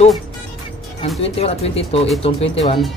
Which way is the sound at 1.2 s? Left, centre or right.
Left.